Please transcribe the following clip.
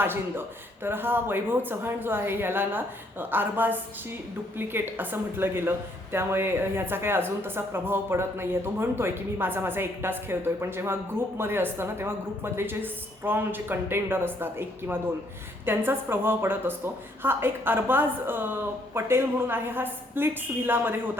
बाजिंद. तर हा वैभव चव्हाण जो आहे याला ना अरबाजची डुप्लिकेट असं म्हटलं गेलं, त्यामुळे ह्याचा काही अजून तसा प्रभाव पडत नाही आहे. तो म्हणतोय की मी माझा माझा एकटाच खेळतोय, पण जेव्हा ग्रुपमध्ये असतं ना तेव्हा ग्रुपमधले जे स्ट्रॉंग जे कंटेंडर असतात एक किंवा दोन, त्यांचाच प्रभाव पडत असतो. हा एक अरबाज पटेल म्हणून आहे, हा स्प्लिट्स व्हिलामध्ये होता.